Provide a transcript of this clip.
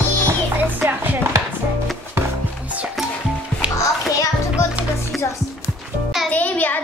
Instruction. Instruction. Okay, I have to go take the scissors. Today we are